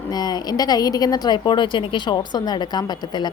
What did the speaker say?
എന്റെ കയ്യിരിക്കുന്ന ട്രൈപോഡ് വെച്ച് എനിക്ക് ഷോർട്സ് ഒന്നും എടുക്കാൻ പറ്റത്തില്ല.